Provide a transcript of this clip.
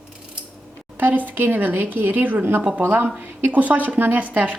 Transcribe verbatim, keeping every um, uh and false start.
Перець такий невеликий, ріжу напополам і кусочок на низ теж.